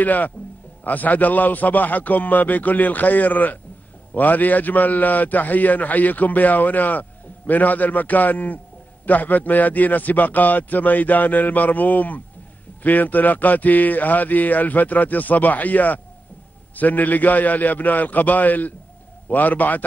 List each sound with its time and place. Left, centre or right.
0.0 s a man's voice: left